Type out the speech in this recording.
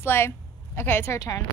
Slay. Okay, it's her turn.